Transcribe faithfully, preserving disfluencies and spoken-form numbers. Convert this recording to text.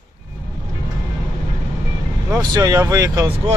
Ну все, я выехал с города.